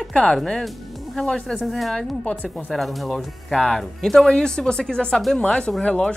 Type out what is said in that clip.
É caro, né? Um relógio de R$ 300 não pode ser considerado um relógio caro. Então é isso, se você quiser saber mais sobre o relógio,